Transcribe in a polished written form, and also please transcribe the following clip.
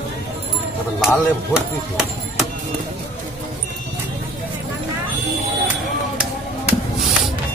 লালে ভর্তি।